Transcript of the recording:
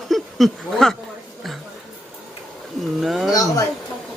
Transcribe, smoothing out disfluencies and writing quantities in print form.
Nan.